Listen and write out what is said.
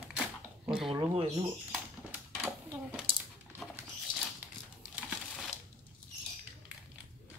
Oh, tunggu dulu, Bu, ini, Bu.